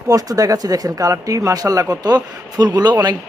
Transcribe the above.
স্পষ্ট দেখাচ্ছি, দেখছেন কালারটি মাশাআল্লাহ কত ফুলগুলো অনেক।